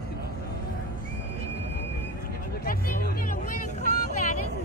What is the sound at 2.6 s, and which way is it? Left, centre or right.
Music, left.